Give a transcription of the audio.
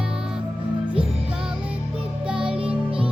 Зірка летить далі.